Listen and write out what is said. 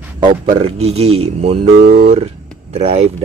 Oper gigi, mundur, drive.